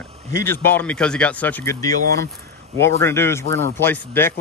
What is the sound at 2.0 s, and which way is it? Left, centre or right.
Speech, right.